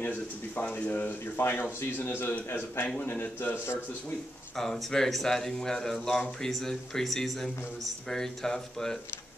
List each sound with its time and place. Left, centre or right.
0.0 s a man's voice: left
4.6 s speech: centre